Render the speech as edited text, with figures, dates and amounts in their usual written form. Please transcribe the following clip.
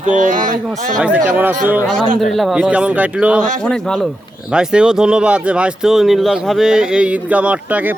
ভাইস্তে কেমন আছো? আলহামদুলিল্লাহ ভালো। ঈদ কেমন কাটলো? অনেক ভালো। ভাইস্তেও ধন্যবাদ যে ভাইস্তেও নির্লসভাবে এই ঈদগাহ মাঠটাকে।